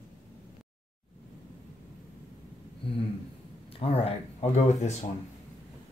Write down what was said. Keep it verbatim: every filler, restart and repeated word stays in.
Hmm. All right, I'll go with this one.